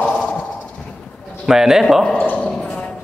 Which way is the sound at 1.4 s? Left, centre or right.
Centre.